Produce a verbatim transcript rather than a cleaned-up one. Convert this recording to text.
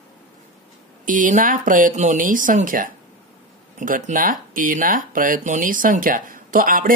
એના પ્રયત્નોની સંખ્યા, ઘટના એના પ્રયત્નોની સંખ્યા. તો આપણે